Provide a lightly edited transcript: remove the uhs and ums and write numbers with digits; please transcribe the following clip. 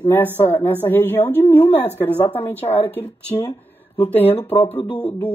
Nessa região de 1.000 metros, que era exatamente a área que ele tinha no terreno próprio do